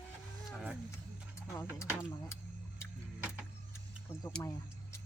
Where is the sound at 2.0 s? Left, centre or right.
Centre.